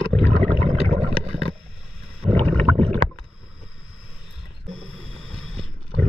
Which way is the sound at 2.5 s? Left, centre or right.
Right.